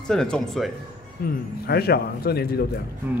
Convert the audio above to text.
这很重税。嗯，还小啊，这个年纪都这样。嗯。